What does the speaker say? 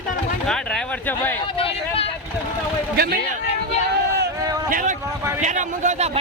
આ ડ્રાઈવર છે ભાઈ. ગમે. ક્યારે મંગાવતા.